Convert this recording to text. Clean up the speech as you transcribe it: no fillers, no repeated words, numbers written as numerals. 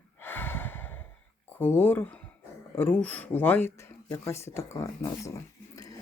Color Rouge White, якась така назва.